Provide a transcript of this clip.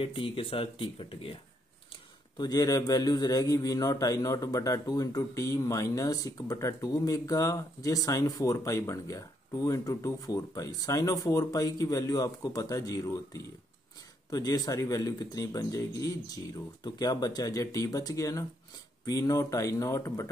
T के साथ T cut गया, तो ये वैल्यूज रहेगी we not I not बटा 2 into T minus 1/2 omega, ये साइन 4 पाई बन गया, 2 into 2 4 pi. Sine of 4 pi की वैल्यू आपको पता है 0 होती है, तो ये सारी वैल्यू कितनी बन जाएगी? 0। तो क्या बचा? ये टी बच गया ना, we not I not बटा।